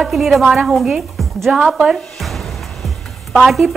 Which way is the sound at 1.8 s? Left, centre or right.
Centre.